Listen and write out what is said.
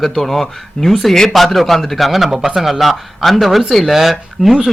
தோணும். நியூஸையே பார்த்துட்டு உட்காந்துட்டு இருக்காங்க நம்ம பசங்கள்லாம். அந்த வரிசையில நியூஸ்.